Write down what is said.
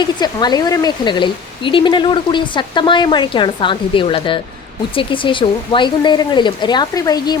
പ്രത്യേകിച്ച് മലയോര മേഖലകളിൽ ഇടിമിന്നലോടുകൂടിയ ശക്തമായ മഴയ്ക്കാണ് സാധ്യതയുള്ളത്. ഉച്ചയ്ക്ക് ശേഷവും വൈകുന്നേരങ്ങളിലും രാത്രി വൈകിയും.